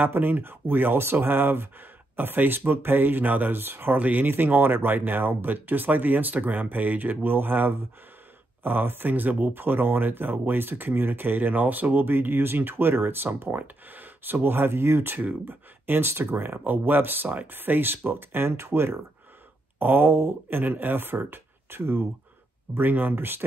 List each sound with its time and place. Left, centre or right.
0.0 s speech: right